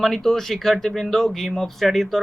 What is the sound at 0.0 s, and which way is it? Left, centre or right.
Speech, centre.